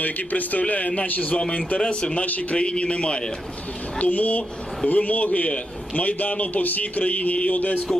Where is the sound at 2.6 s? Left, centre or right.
Left.